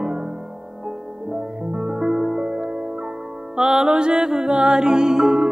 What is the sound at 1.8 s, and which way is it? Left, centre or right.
Music, centre.